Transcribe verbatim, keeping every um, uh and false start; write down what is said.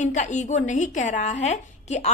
इनका ईगो नहीं कह रहा है कि।